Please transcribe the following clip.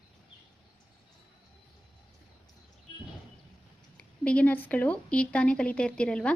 ಬಿಗಿನರ್ಸ್ಗಳು ಈಗ ತಾನೇ ಕಲಿತಾ ಇರ್ತೀರಲ್ವ?